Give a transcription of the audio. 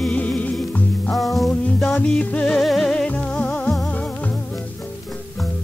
Ahonda mi pena.